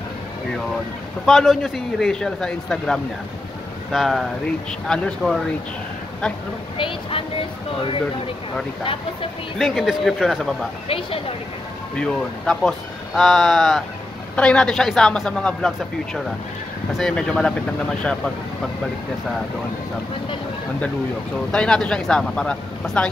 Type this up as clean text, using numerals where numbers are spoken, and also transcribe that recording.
Ayun. So follow nyo si Rachel sa Instagram niya. Sa rach_rach. Ay, ano ba? Rach_Lorica. Lorica. Tapos sa Facebook, Link in description na sa baba. Rachel Lorica. Yun. Tapos, try natin siya isama sa mga vlog sa future ah. Kasi medyo malapit lang naman siya pagbalik niya sa doon sa Mandaluyong. Mandaluyong. So, try natin siyang isama para mas nakikita.